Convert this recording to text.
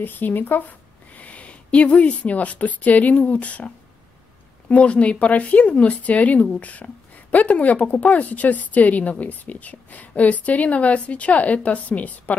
Химиков и выяснила, что стеарин лучше. Можно и парафин, но стеарин лучше. Поэтому я покупаю сейчас стеариновые свечи. Стеариновая свеча – это смесь.